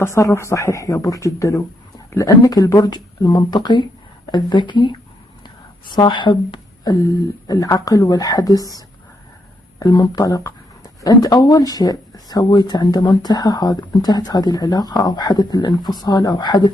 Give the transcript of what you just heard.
تصرف صحيح يا برج الدلو، لأنك البرج المنطقي الذكي صاحب العقل والحدس المنطلق. فأنت أول شيء سويته عندما انتهت هذه العلاقة أو حدث الانفصال أو حدث.